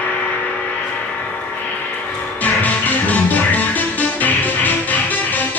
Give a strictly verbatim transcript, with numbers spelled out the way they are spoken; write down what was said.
Test your might.